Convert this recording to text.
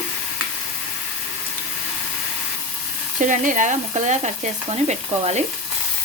చూడండి, ఇలాగా ముక్కలుగా కట్ చేసుకొని పెట్టుకోవాలి.